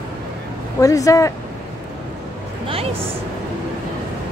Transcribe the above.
What is that? Nice.